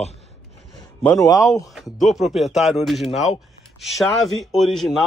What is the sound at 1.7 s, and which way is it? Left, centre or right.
Speech, centre.